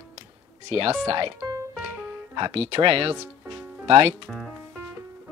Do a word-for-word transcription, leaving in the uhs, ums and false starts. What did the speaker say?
See you outside. Happy trails. Bye.